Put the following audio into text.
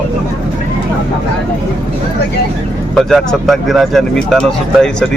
प्रजासत्ताक दिनाच्या निमित्तानं सुद्धा ही सदी.